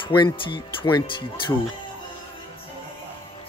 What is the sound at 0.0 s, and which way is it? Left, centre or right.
Speech, centre.